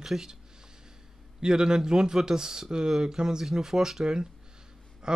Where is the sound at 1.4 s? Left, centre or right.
Centre.